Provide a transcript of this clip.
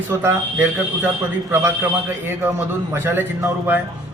स्वतः डेरकर तुषार प्रदीप, प्रभाग क्रमांक 1 मधून मशाल चिन्हावर उभा आहे.